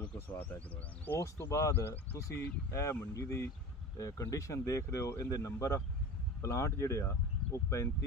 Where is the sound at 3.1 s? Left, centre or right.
Left.